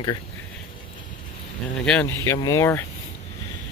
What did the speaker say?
And again, you got more.